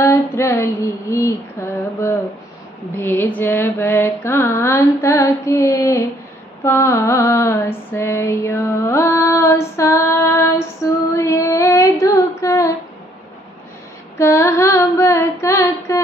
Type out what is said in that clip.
पत्र लिखब भेजब कांता के पास यो। सासु हे दुख कहब।